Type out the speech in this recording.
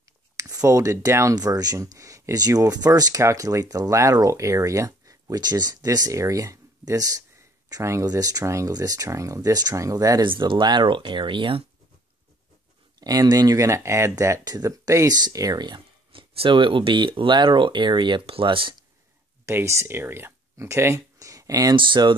folded down version is you will first calculate the lateral area, which is this area, this triangle, this triangle, this triangle, this triangle. That is the lateral area. And then you're going to add that to the base area. So it will be lateral area plus base area. Okay? And so